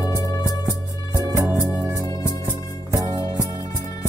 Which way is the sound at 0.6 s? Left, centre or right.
Right.